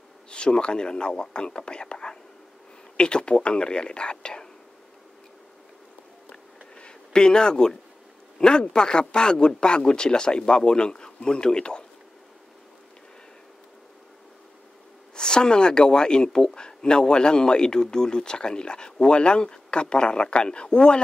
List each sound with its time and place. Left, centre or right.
0.3 s speech: left
6.8 s a sound: left
8.4 s speech: left
15.1 s speech: left